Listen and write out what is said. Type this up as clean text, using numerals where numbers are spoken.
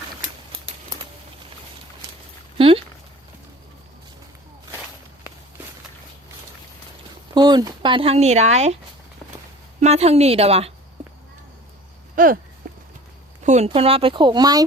หึ พูนไปทางนี้ได้ มาทางนี้เด้อวะ เออ พูนเพิ่นว่าไปโคกไม้